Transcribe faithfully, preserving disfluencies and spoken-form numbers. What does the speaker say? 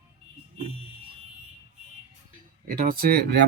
এটা হচ্ছে র্যাম।